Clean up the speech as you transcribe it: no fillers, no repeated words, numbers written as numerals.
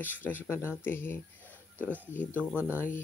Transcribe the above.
Fresh बनाते हैं। तो बस ये दो बनाई।